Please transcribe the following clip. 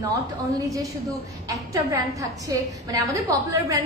Not only যে শুধু একটা ব্র্যান্ড থাকছে, মানে আমাদের পপুলার ব্র্যান্ড।